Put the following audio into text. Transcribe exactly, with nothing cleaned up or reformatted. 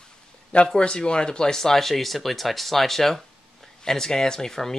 Now, of course, if you wanted to play slideshow, you simply touch slideshow, and it's gonna ask me for